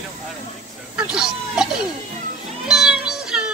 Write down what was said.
Okay. Mary.